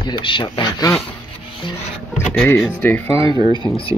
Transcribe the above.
Get it shut back up. Today is day 5. Everything seems